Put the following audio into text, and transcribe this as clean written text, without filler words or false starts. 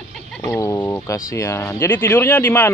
Oh, kasihan. Jadi tidurnya di mana?